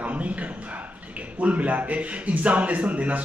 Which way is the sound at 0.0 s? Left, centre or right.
Right.